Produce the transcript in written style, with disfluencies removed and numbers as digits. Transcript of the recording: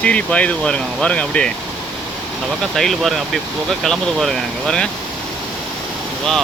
சீறி பாயுது பாருங்க. பாருங்க அப்படியே அந்த பக்கம் சைடில் பாருங்க, அப்படியே புகை கிளம்புது பாருங்க. அங்கே பாருங்க. வா.